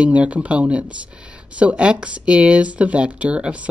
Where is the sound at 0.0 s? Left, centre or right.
Centre.